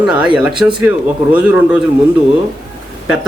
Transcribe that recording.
ఎలక్షన్స్కి ఒక రోజు 2 రోజుల ముందు పెద్ద.